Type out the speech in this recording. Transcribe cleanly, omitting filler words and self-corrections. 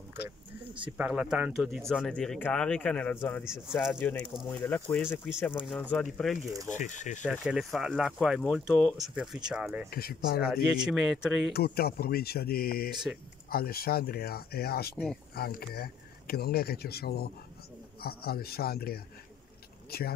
Si parla tanto di zone di ricarica nella zona di Sezzadio, nei comuni dell'Acquese, qui siamo in una zona di prelievo, perché l'acqua è molto superficiale, che si parla a 10 metri. Tutta la provincia di Alessandria e Asti anche, che non è che c'è solo Alessandria, c'è.